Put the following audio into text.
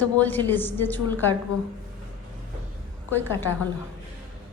তো বলছিলিস যে চুল কাটবো, কই কাটা হলো?